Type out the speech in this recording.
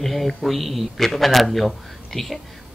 है कोई पेपर बना दिया हो, ठीक है।